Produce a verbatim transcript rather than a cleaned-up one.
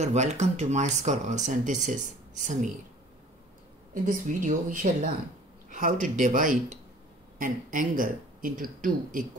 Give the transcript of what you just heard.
Welcome to My Scholars, and this is Sameer. In this video we shall learn how to divide an angle into two equal.